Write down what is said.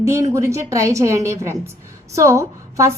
దీని గురించి ట్రై చేయండి friends. So first.